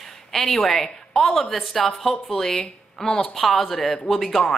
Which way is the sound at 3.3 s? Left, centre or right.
Centre.